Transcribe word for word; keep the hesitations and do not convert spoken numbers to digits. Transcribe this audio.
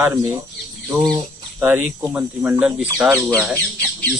में दो तारीख को मंत्रिमंडल विस्तार हुआ है।